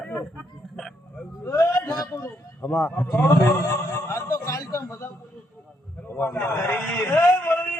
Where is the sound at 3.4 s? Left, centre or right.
Left.